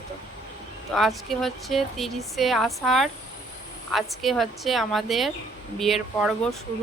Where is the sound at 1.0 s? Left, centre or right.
Centre.